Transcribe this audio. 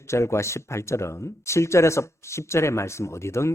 10절과 18절은 7절에서 10절의 말씀 어디든.